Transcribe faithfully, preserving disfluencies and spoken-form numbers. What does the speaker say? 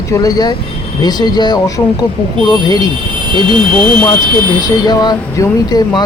চলে যায়, ভেসে যায় অসংখ্য পুকুর ও ভেড়ি। এদিন বহু মাছকে ভেসে যাওয়া জমিতে মাছ।